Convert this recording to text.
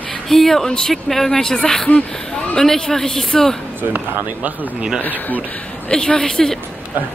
Hier und schickt mir irgendwelche Sachen. Und ich war richtig so... So in Panik machen ist Nina echt gut. Ich war richtig...